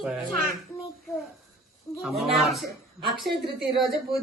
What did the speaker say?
అమ్మవారు అక్షయ తృతీయ రోజు.